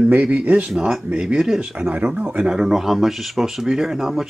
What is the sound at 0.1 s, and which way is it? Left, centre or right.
Speech, right.